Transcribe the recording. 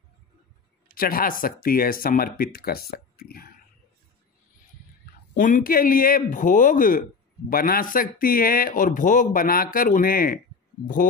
चढ़ा सकती है, समर्पित कर सकती है। उनके लिए भोग बना सकती है और भोग बनाकर उन्हें भोग।